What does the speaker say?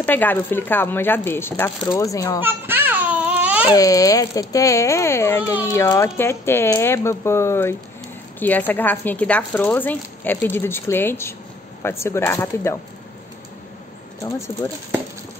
Pegar, meu filho, calma, mas já deixa. Da Frozen, ó. É, Teté, olha ali, ó, Teté, mamãe. Aqui, essa garrafinha aqui da Frozen, é pedido de cliente. Pode segurar rapidão. Toma, segura.